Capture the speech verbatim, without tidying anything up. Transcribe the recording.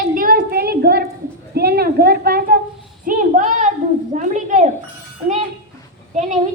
એક દિવસ તેની ઘર તેના ઘર પાસે સિંહ બધું સાંભળી ગયો અને તેને.